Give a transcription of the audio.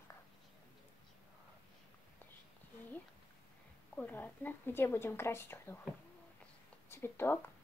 Подожди. Аккуратно. Где будем красить цветок?